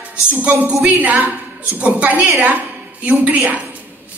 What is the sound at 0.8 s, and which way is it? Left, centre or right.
A woman's voice, right.